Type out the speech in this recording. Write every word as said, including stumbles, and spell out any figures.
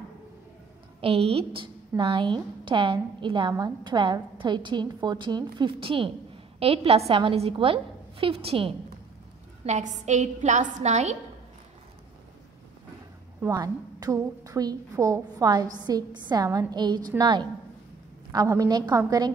Eight, nine, ten, eleven, twelve, thirteen, fourteen, fifteen. Eight plus seven is equal fifteen. Next, eight plus nine. One, two, three, four, five, six, seven, eight, nine. अब हम इन्हें count करेंगे।